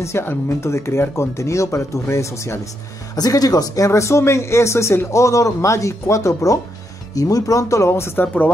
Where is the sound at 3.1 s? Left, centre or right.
Left.